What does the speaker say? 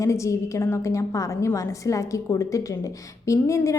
ജീവിക്കണം എന്നൊക്കെ ഞാൻ പറഞ്ഞ് മനസ്സിലാക്കി കൊടുത്തിട്ടുണ്ട്. പിന്നെ എന്തിനാ?